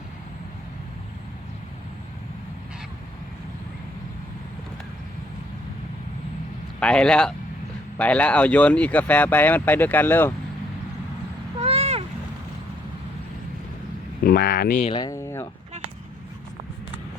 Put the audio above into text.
ไปแล้ว ไปแล้วเอาโยนอีกกาแฟไปให้มันไปด้วยกันเร็ว มานี่แล้ว